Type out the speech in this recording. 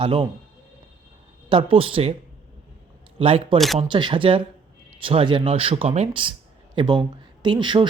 আলম। তার পোস্টে লাইক পরে 50,000, 6,900 কমেন্টস এবং 300।